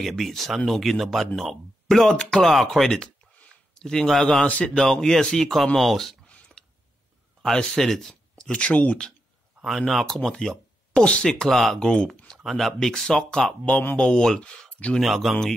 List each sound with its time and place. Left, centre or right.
0.0 s speech: centre
4.5 s speech: left
4.7 s speech: centre
7.4 s speech: centre
9.7 s speech: centre
11.4 s speech: centre
11.8 s speech: centre
12.4 s speech: centre
13.5 s speech: left
13.9 s speech: centre
15.0 s speech: centre